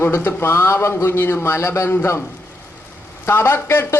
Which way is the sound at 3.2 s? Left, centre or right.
Left.